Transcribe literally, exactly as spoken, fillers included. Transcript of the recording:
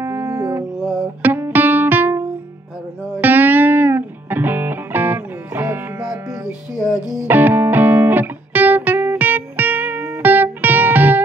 Paranoid. Thought she might be the C I D.